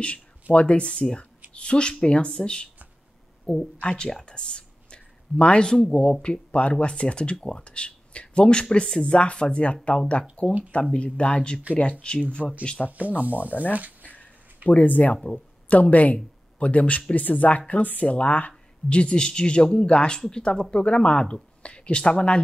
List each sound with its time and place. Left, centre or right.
0.0 s speech: left
5.4 s speech: left
5.9 s speech: centre
12.9 s speech: right
13.4 s speech: left
18.9 s speech: left